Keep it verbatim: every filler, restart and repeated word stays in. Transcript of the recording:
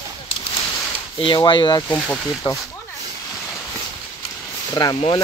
Y yo voy a ayudar con un poquito. Ramona.